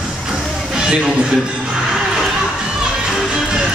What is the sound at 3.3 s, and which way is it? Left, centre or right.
Music, centre.